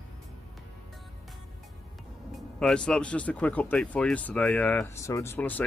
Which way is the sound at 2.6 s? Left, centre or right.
Centre.